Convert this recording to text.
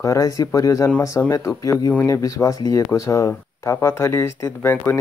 घरायसी प्रयोजनमा समेत उपयोगी हुने विश्वास लिएको छ। थापाथलीस्थित बैंकको।